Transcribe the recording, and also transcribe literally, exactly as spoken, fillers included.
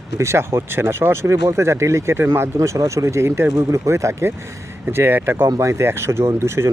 Visa হচ্ছে না। সরাসরি বলতে যা ডেলিগেটের মাধ্যমে সরাসরি যে ইন্টারভিউগুলো হয়ে থাকে, যে একটা কোম্পানিতে একশো জন, দুশো জন।